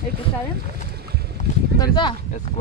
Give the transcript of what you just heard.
El que está adentro. ¿Verdad?